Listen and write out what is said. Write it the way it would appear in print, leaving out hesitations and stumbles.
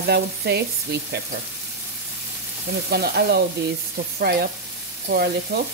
I would say sweet pepper. I'm just going to allow these to fry up for a little.